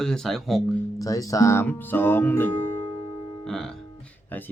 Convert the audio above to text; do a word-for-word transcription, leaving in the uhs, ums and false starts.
ก็คือสาย หก สาย สาม สอง หนึ่งอ่าสาย